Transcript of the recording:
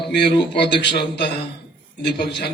ಆತ್ಮೀಯರು ಉಪಾಧ್ಯಕ್ಷರಾದಂತಹ ದೀಪಕ್ ಜಾನ್.